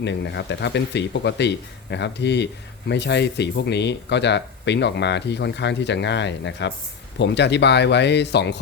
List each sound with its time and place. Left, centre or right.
0.0 s speech: left